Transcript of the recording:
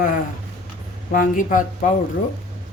Vangibath powder.